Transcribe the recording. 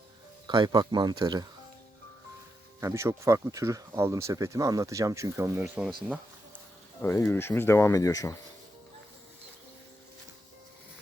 Kaypak mantarı. Yani birçok farklı türü aldım sepetime. Anlatacağım çünkü onları sonrasında. Öyle yürüyüşümüz devam ediyor şu an.